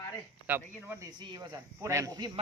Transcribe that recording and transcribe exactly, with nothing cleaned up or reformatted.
ครับ ได้ยินวันที่สี่ว่าซั่นผู้ใดผู้พิมพ์